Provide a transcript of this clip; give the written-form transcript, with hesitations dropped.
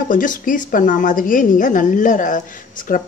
கொஞ்சம் ஸ்குவீஸ் பண்ண மாதிரியே நீங்கள் நல்லா ஸ்க்ரப்.